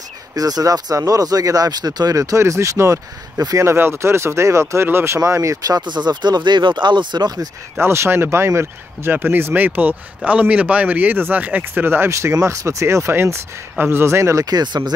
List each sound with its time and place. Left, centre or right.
0.4 s speech: right
5.8 s speech: right
7.8 s speech: right
14.4 s speech: right